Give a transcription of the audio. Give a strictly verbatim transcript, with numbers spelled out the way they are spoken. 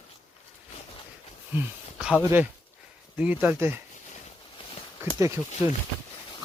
음, 가을에 능이 딸 때 그때 겪던.